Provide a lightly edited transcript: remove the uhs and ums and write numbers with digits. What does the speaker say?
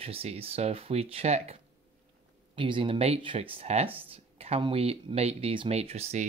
So if we check using the matrix test, can we make these matrices